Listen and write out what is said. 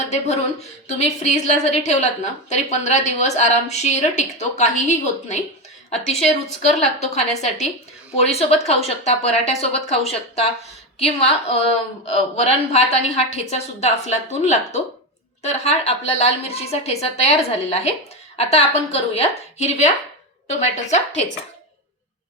भरून तुम्ही फ्रीजला जरी ठेवलात ना तरी 15 दिवस आरामशीर टिकतो, काहीही होत नाही. अतिशय रुचकर लागतो खाण्यासाठी. पोळीसोबत खाऊ शकता, पराठ्यासोबत खाऊ शकता किंवा वरण भात आणि हा ठेचा सुद्धा अफलातून लागतो. तर हा आपला लाल मिरचीचा ठेचा तयार झालेला आहे. आता आपण करूयात हिरव्या टोमॅटोचा ठेचा.